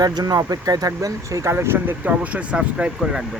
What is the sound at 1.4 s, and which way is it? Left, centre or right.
Speech, right.